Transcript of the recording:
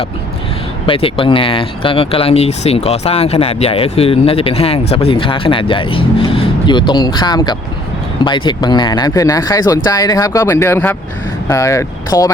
ไบเทคบางนากำลังมีสิ่งก่อสร้างขนาดใหญ่ก็คือน่าจะเป็นห้างสรรพสินค้าขนาดใหญ่ อยู่ตรงข้ามกับ ไบเทคบางนานะเพื่อนนะ ใครสนใจนะครับก็เหมือนเดิมครับ โทรมา